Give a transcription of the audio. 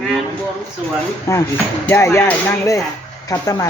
งานบวงสรวง อ่ะ ยาย ยาย นั่งเลย ขัดสมา